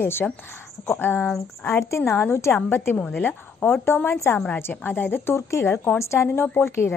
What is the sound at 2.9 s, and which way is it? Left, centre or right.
A woman's voice, left.